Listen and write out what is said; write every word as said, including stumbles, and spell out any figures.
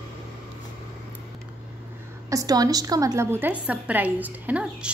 अस्टॉनिश्ड का मतलब होता है सरप्राइज्ड, है ना।